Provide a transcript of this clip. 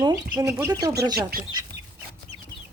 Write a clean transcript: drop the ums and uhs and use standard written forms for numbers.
Ну, ви не будете ображати?